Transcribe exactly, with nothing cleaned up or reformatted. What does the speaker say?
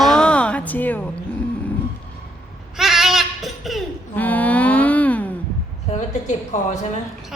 ฮัดชิวอืม ถ้าไออะ อืม เธอก็จะเจ็บคอใช่ไหม